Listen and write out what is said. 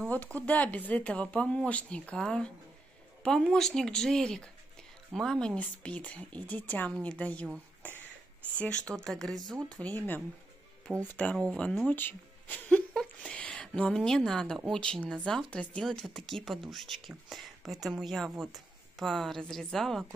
Ну вот куда без этого помощника, а? Помощник Джерик. Мама не спит и детям не даю. Все что-то грызут, время 1:30 ночи. Ну а мне надо очень на завтра сделать вот такие подушечки. Поэтому я вот поразрезала.